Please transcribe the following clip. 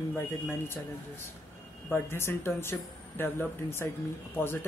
Invited many challenges, but this internship developed inside me a positive.